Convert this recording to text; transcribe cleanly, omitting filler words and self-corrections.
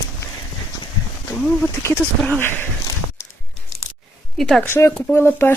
Тому от такі то справи. І так, що я купила?